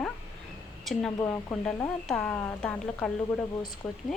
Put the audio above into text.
చిన్న కుండలో దాంట్లో కళ్ళు కూడా పోసుకొని.